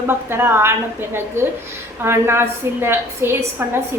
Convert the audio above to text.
பக்தராக ஆன பிறகு நான் ஃபேஸ் பண்ண சில.